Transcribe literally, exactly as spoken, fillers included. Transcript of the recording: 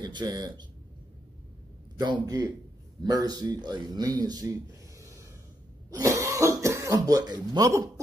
Chance. Don't get mercy or leniency. But a motherfucker.